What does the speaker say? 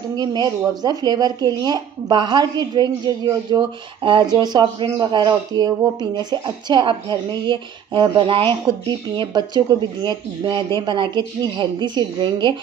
दूँगी मैं रूह अफ़ज़ा फ्लेवर के लिए। बाहर की ड्रिंक जो सॉफ्ट ड्रिंक वगैरह होती है वो पीने से अच्छा है आप घर में ये बनाएं, ख़ुद भी पिएँ, बच्चों को भी दें बना के। इतनी हेल्दी सी ड्रिंक है।